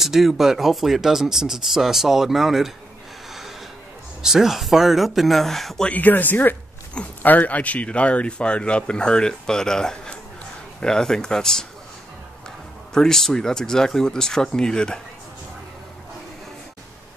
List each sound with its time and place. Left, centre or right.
0.0 s speech: centre
4.2 s speech: centre
5.9 s speech: left; by 11.6 s centre
12.9 s speech: centre